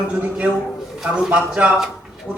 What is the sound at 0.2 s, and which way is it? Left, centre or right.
A man's voice, right.